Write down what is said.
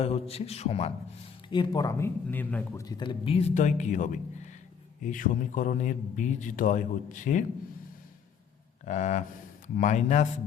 হচ্ছে সমান। এরপর আমি নির্ণয় করছি, তাহলে বীজদ্বয় কী হবে? এই সমীকরণের বীজদ্বয় হচ্ছে মাইনাস।